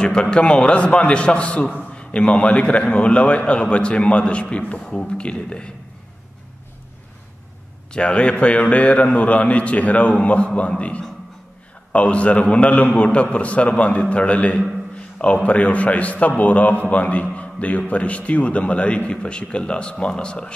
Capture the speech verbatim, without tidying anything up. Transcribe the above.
چې په کومه ورځ باندې شخص، امام مالک رحمه الله وایي هغه بچی ما د شپې په خوب کې لیدی چې هغې په یو ډېره نوراني چهره او مخ باندې او زرغونه لنګوټه پر سر باندې تړلې او پر یو ښایسته براق باندې د یو فرشتي او د ملایکې په شکل د اسمانه سره.